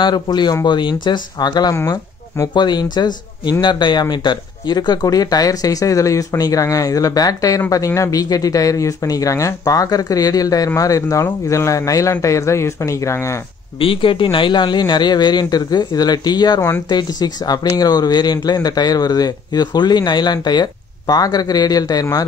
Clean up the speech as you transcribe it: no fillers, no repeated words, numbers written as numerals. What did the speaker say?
16.9 inches அகலம், 30 inches inner diameter இருக்கக்கூடிய tyre சைஸை இதில் யூஸ் பண்ணிக்கிறாங்க. இதில் பேக் டயர்னு பார்த்தீங்கன்னா BKT tyre use பண்ணிக்கிறாங்க. பார்க்கறதுக்கு ரேடியல் டயர் மாதிரி இருந்தாலும் இதில் நைலான் டயர் தான் யூஸ் பண்ணிக்கிறாங்க. பிகேடி நைலான்லேயும் நிறைய வேரியன்ட் இருக்குது. இதில் TR 136 அப்படிங்கிற ஒரு வேரியண்ட்டில் இந்த டயர் வருது. இது fully nylon tyre, பார்க்குறக்கு ரேடியல் டயர் மாதிரி.